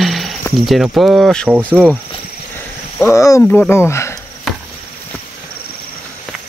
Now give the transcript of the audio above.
Nhìn trên nó bó sổ xuống. Ôm luôn rồi.